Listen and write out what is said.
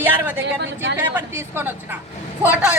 DRO దగ్గర నుంచి paper తీసుకొని వచ్చిన ఫోటో.